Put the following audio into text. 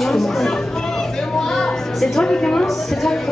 C'est toi qui commence? C'est toi qui.